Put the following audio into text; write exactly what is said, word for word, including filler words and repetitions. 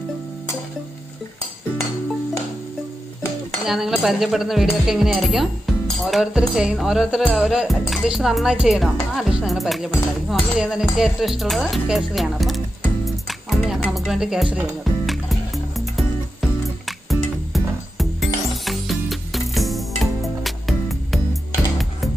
ഞാൻ നിങ്ങളെ പരിചയപ്പെടുന്ന വീഡിയോ ഒക്കെ ഇങ്ങനെയായിരിക്കും. ഓരോരുത്തർ ചെയ്യുന്ന ഓരോരുത്തർ ഓരോ ഡിഷ് നന്നായി ചെയ്യണം, ആ ഡിഷ് നിങ്ങളെ പരിചയപ്പെടുത്തായിരിക്കും. മമ്മി ചെയ്യുന്നതിന് എനിക്ക് ഏറ്റവും ഇഷ്ടമുള്ളത് കേസരിയാണ്. അപ്പം മമ്മിയാണ് നമുക്ക് വേണ്ടി കേസരി ചെയ്യുന്നത്.